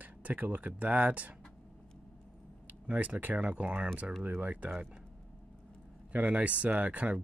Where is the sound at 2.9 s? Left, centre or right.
Right.